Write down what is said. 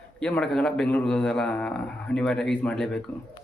ಏನು ಮಾಡೋಕ್ಕಾಗಲ್ಲ, ಬೆಂಗಳೂರಿಗೆ ಹೋದೆಲ್ಲ ಅನಿವಾರ್ಯ, ಯೂಸ್ ಮಾಡಲೇಬೇಕು.